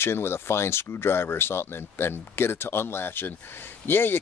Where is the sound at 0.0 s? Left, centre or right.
Left.